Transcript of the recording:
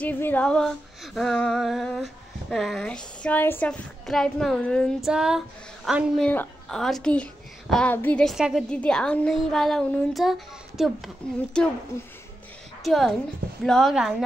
TV अब 100 सब्सक्राइबमा हुनुहुन्छ। अनि मेरो अर्की विदेशको दिदी आउनैवाला हुनुहुन्छ। त्यो त्यो त्यो होइन, भ्लग हाल्न।